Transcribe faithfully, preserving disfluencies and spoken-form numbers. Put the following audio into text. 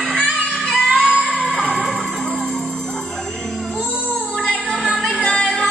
ให้เจอ ผู้ใดก็มาไม่เคย